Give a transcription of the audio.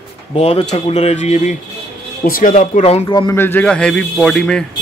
बहुत अच्छा कूलर है जी ये भी। उसके बाद आपको राउंड टॉप में मिल जाएगा हैवी बॉडी में।